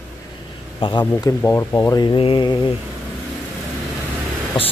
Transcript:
Apakah mungkin power-power ini?